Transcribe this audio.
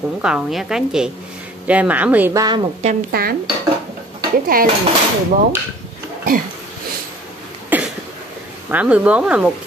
Cũng còn nha các anh chị. Rồi mã 13 180. Tiếp theo là mã 14. Mã 14 là.